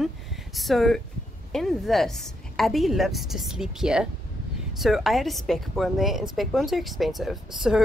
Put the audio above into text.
So in this, Abby loves to sleep here. So I had a spekboom there, and spekbooms are expensive. So